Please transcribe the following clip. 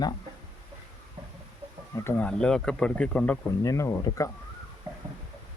എന്നിട്ട് നല്ലതൊക്കെ പെറുക്കിക്കൊണ്ട് കുഞ്ഞിന് കൊടുക്കാം.